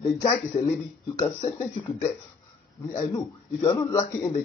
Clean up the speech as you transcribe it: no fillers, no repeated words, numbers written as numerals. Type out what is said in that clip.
The judge is a lady, he can sentence you to death. Me, I know. If you are not lucky in the